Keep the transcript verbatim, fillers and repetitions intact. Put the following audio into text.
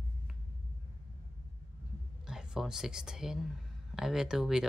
iPhone sixteen. I will do video.